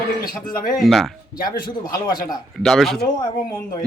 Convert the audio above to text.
সাথে যাবে? না। যাবে শুধু ভালোবাসাটা। যাবে শুধু- ভালো এবং মন্দ।